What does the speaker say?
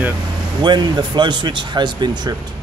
When the flow switch has been tripped.